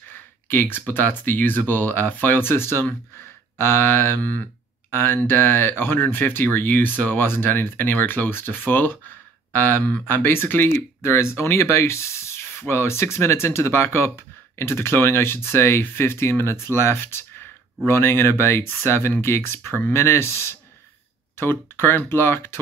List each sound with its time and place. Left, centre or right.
0.1 s speech: left